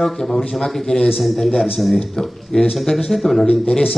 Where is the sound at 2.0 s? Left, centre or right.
Centre.